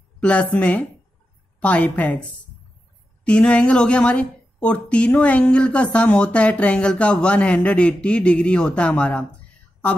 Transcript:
Plus में 5x। तीनों angle हो गए हमारे, और तीनों एंगल का सम होता है ट्रायंगल का 180 डिग्री होता है हमारा। अब।